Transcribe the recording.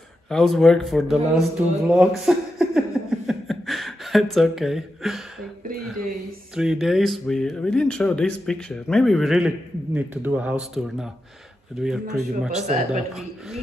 How's work for the last two vlogs? It's okay. Like 3 days. 3 days. We didn't show this picture. Maybe we really need to do a house tour now that we are pretty much set up. We